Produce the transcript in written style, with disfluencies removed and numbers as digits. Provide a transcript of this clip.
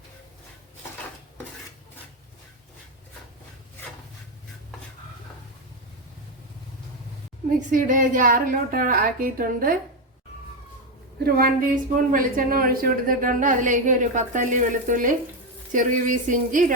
മിക്സിയുടെ ജാറിലോട്ട് ആക്കിയിട്ടുണ്ട്. ഒരു 1 ടീസ്പൂൺ വെളിച്ചെണ്ണ ഒഴിച്ചു കൊടുത്തിട്ടുണ്ട്. അതിലേക്ക് ഒരു 10 അല്ലി വെളുത്തുള്ളി, ചെറിയ പീസ് ഇഞ്ചി,